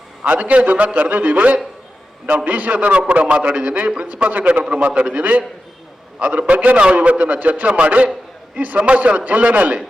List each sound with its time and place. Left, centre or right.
0.2 s a man's voice: right
4.0 s a man's voice: right